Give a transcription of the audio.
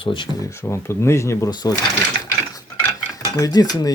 Брусочки, що вам тут нижні брусочки. Ну, єдине,